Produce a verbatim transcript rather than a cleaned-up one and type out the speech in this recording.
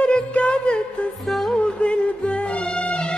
ركضت صوب البيت.